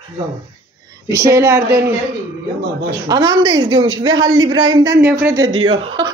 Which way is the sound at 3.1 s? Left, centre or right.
Centre.